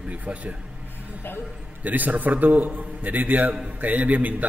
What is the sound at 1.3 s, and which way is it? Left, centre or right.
Speech, left.